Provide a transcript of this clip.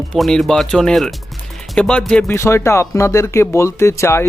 উপনির্বাচনের। এবার যে বিষয়টা আপনাদেরকে বলতে চাই,